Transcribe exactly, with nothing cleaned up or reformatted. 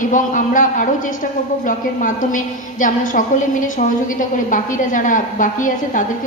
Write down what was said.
এবং আমরা আরও চেষ্টা করব ব্লকের মাধ্যমে যে আমরা সকলে মিলে সহযোগিতা করে বাকিরা যারা বাকি আছে তাদেরকে।